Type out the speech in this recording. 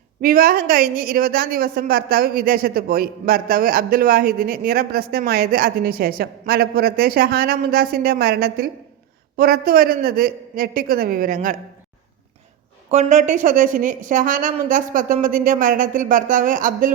വിവാഹം കഴിഞ്ഞ് 20-ാം ദിവസം ഭർത്താവ് വിദേശത്ത് പോയി. ഭർത്താവ് അബ്ദുൽ വാഹിദിന് നിറം പ്രശ്നമായത് അതിനുശേഷം. മലപ്പുറത്തെ ഷഹാന മുംതാസിന്റെ മരണത്തിൽ പുറത്തുവരുന്നത് ഞെട്ടിക്കുന്ന വിവരങ്ങൾ. കൊണ്ടോട്ടി സ്വദേശിനി ഷഹാന മുംതാസ് 19-ന്റെ മരണത്തിൽ ഭർത്താവ് അബ്ദുൽ